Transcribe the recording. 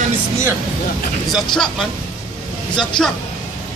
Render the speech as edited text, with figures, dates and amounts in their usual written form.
And the snare. It's a trap, man. It's a trap.